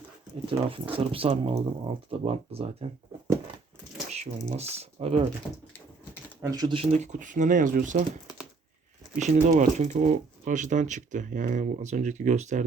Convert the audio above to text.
Etrafını sarıp sarmaladım. Altı da bantlı zaten. Bir şey olmaz. Ha böyle. Yani şu dışındaki kutusunda ne yazıyorsa içinde de o var. Çünkü o parçadan çıktı. Yani bu az önceki gösterdiğim.